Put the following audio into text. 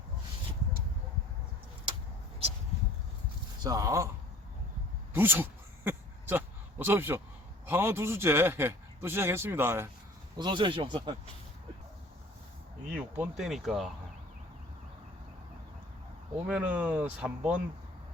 자, 두수. 자, 어서 오십시오. 황어 두수째 또 시작했습니다. 어서 오세요, 시원사. 이게 6번 대니까 오면은 3번.